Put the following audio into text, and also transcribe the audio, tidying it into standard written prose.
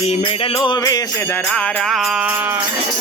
నీ మెడలో వేసెదరారా.